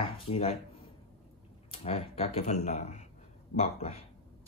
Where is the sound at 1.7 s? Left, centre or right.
Left.